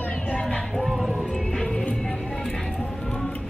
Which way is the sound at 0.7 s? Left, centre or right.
Centre.